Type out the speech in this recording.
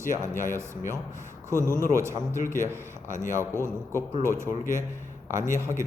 아니하였으며 그 눈으로 잠들게 아니하고 눈꺼풀로 졸게 아니하기를.